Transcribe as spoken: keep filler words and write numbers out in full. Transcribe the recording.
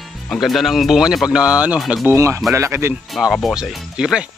Ang ganda ng bunga niya pag na, ano, nagbunga. Malalaki din mga kabosay. Sige pre.